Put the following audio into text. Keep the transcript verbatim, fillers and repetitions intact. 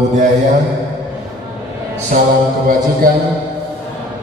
Budaya, salam kebajikan.